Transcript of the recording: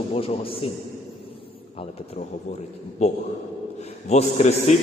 Божого Сина. Але Петро говорить: Бог воскресив.